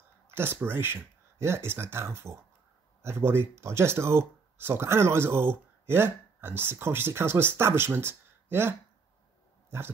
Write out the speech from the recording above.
Desperation, yeah, is their downfall. Everybody digest it all, psychoanalyze it all, yeah, and Coventry City Council establishment, yeah, they have to.